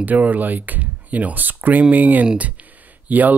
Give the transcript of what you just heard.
They were like, you know, screaming and yelling.